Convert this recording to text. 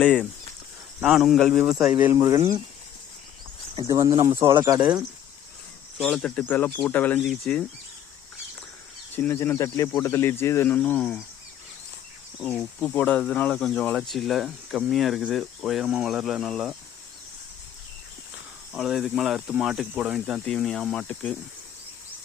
நான் உங்கள் விவசாயி வேல்முருகன். இது வந்து நம்ம சோளக்காடு. சோளத்தட்டு இப்போ எல்லாம் பூட்டை விளைஞ்சிக்கிச்சு. சின்ன சின்ன தட்டிலே பூட்டை தள்ளிடுச்சு. இது இன்னும் உப்பு போடாததுனால கொஞ்சம் வளர்ச்சி இல்லை, கம்மியாக இருக்குது, உயரமாக வளரல நல்லா. அவ்வளோதான். இதுக்கு மேலே அறுத்து மாட்டுக்கு போட வேண்டியதான் தீவனியாக மாட்டுக்கு.